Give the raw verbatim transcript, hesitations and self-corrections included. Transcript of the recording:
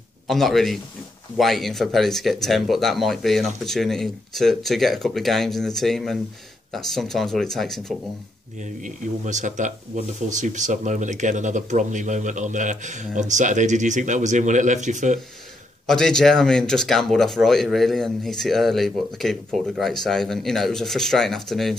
I'm not really waiting for Pelly to get ten, but that might be an opportunity to, to get a couple of games in the team, and that's sometimes what it takes in football. You know, you, you almost had that wonderful super sub moment again, another Bromley moment on there yeah. on Saturday. Did you think that was in when it left your foot? I did, yeah. I mean, just gambled off righty, really, and hit it early, but the keeper pulled a great save. And, you know, it was a frustrating afternoon.